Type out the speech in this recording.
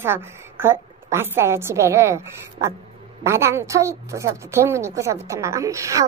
왔어요, 집에를. 막 마당 초입구서부터 대문 입구서부터 막 엄마.